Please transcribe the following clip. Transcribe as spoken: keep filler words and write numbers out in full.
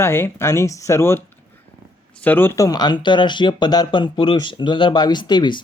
आहे आणि सर्व सर्वोत्तम आंतरराष्ट्रीय पदार्पण पुरुष दोन हजार बावीस तेवीस.